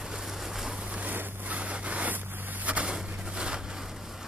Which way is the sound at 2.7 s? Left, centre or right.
Right.